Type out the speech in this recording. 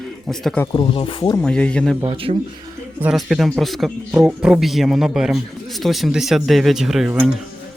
Ось така кругла форма, я її не бачив. Зараз підемо проб'ємо, наберемо. 179 гривень.